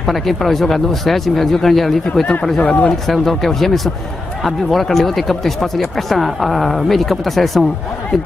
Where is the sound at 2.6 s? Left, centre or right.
Left.